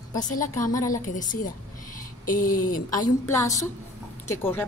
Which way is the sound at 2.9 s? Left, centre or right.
Centre.